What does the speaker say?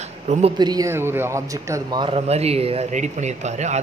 ரொம்ப பெரிய ஒரு ஆப்ஜெக்டாக அது மாறுற மாதிரி ரெடி பண்ணியிருப்பார்.